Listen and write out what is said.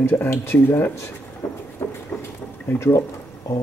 To add to that a drop of